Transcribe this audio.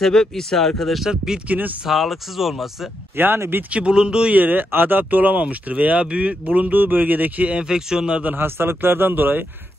Sebep ise arkadaşlar bitkinin sağlıksız olması. Yani bitki bulunduğu yere adapte olamamıştır veya bulunduğu bölgedeki enfeksiyonlardan, hastalıklardan dolayı.